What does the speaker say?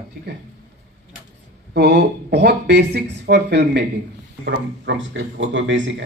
ठीक है, तो बहुत basics for film making from script, वो तो बेसिक है।